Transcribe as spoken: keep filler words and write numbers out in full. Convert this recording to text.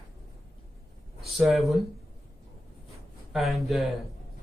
seven, and uh,